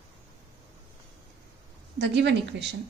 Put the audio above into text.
The given equation.